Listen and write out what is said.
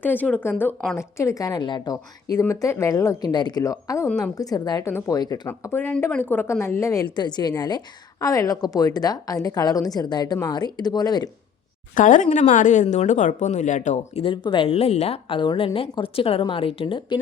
വെച്ച് കൊടുക്കുന്നത് ഉണക്കിയെടുക്കാനല്ല കേട്ടോ, ഇതുമത്തെ വെള്ളമൊക്കെ ഉണ്ടായിരിക്കുമല്ലോ, അതൊന്ന് നമുക്ക് ചെറുതായിട്ടൊന്ന് പോയി കിട്ടണം. അപ്പോൾ 2 മണിക്കൂറൊക്കെ നല്ല വെയിലത്ത് വെച്ച് കഴിഞ്ഞാൽ ആ വെള്ളമൊക്കെ പോയിട്ട് ഇതാ അതിന്റെ കളറൊന്ന് ചെറുതായിട്ട് മാറി ഇതുപോലെ വരും. കളർ ഇങ്ങനെ മാറി വരുന്നതുകൊണ്ട് കുഴപ്പമൊന്നുമില്ല കേട്ടോ. ഇതിലിപ്പോൾ വെള്ളമില്ല, അതുകൊണ്ട് തന്നെ കുറച്ച് കളർ മാറിയിട്ടുണ്ട്. പിന്നെ.